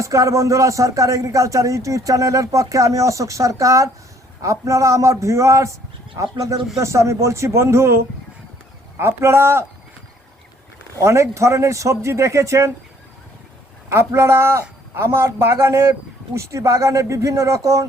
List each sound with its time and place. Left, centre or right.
0.0 s a man's voice: right
6.7 s a man's voice: right
11.0 s a man's voice: right
13.9 s a man's voice: right